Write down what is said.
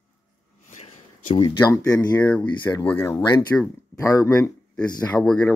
So we jumped in here. We said, we're going to rent your apartment. This is how we're going to